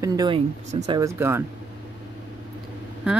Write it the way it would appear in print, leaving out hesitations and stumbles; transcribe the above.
Been doing since I was gone? Huh?